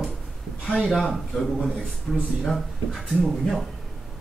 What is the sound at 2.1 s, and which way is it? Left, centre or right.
Speech, centre.